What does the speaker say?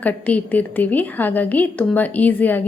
ಕಟ್ಟಿ ಇಟ್ಟಿರ್ತೀವಿ, ಹಾಗಾಗಿ ತುಂಬ ಈಸಿಯಾಗಿ.